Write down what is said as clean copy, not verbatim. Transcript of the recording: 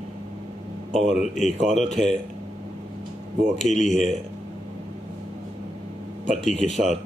और एक औरत है, वो अकेली है, पति के साथ।